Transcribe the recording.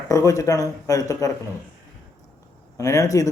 കട്ടറൊക്കെ വെച്ചിട്ടാണ് കഴുത്തൊക്കെ ഇറക്കുന്നത്. അങ്ങനെയാണ് ചെയ്ത്.